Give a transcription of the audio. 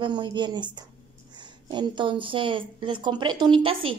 Muy bien esto. Entonces, les compré tunitas, sí.